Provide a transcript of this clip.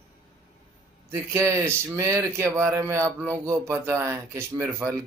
देखिए, कश्मीर के बारे में आप लोगों को पता है, कश्मीर फाइल।